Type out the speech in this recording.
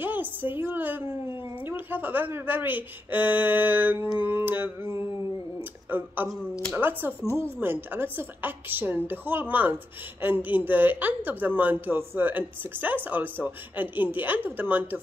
Yes, you will have a very, very lots of movement, lots of action the whole month, and in the end of the month of and success also. And in the end of the month of